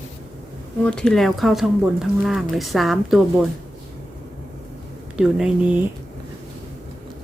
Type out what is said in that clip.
งวดที่แล้วเข้าทั้งบนทั้งล่างเลย3ตัวบน อยู่ในนี้